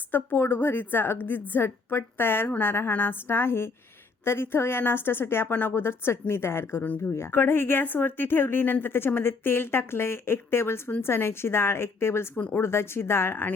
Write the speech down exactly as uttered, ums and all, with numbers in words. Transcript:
मस्त पोटभरीचा अगदी झटपट तयार होणारा हा नाश्ता आहे. तर इथं या नाश्त्यासाठी आपण अगोदर चटणी तयार करून घेऊया. कढई गॅसवरती ठेवली, नंतर त्याच्यामध्ये तेल टाकलंय, एक टेबलस्पून चण्याची डाळ, एक टेबलस्पून उडदाची डाळ आणि.